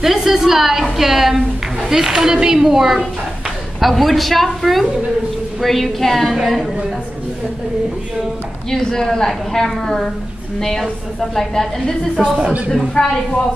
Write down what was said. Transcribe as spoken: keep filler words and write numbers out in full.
This is like, um, this gonna be more a wood shop room where you can use a, like a hammer, some nails and stuff like that. And this is also the democratic wall.